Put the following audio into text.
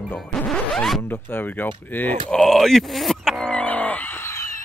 Oh, you're under. There we go. Oh, you.